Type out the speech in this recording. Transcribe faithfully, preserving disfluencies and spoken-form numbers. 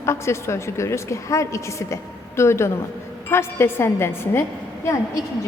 Accessorius'u görüyoruz ki her ikisi de duodenumun pars descendensini, yani ikinci.